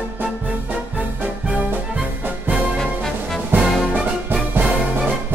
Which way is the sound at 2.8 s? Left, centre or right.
Centre.